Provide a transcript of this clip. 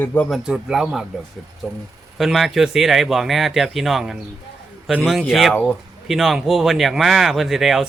ชุดว่ามันชุดเล้ามากดอกชุดทรง เพิ่นมาชุดสีใดบอกแหน่เตียพี่น้องกันเพิ่นเมืองคลิป สีเขียว พี่น้องผู้เพิ่นอยากมาเพิ่นสิได้เอา